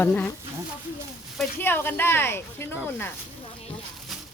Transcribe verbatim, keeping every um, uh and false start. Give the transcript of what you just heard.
นะ ไปเที่ยวกันได้ที่นู่นน่ะ